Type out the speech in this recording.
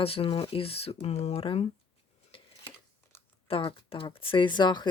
Пов'язано із морем. Так, цей захист.